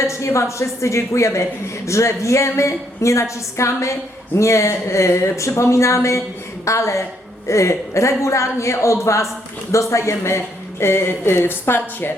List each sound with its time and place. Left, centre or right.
0.1 s a woman's voice: left
6.7 s a woman's voice: left
9.9 s a woman's voice: left